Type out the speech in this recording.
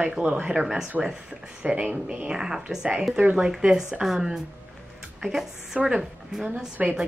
Like a little hit or miss with fitting me, I have to say. They're like this, I guess sort of, not a suede, like